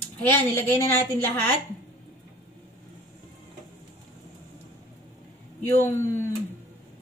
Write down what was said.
Ayan, nilagay na natin lahat. Yung